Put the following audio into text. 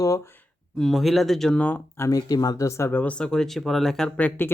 মহিলাদের জন্য আমি একটি মাদ্রাসার ব্যবস্থা করেছি পড়ালেখার প্র্যাকটিক্যাল।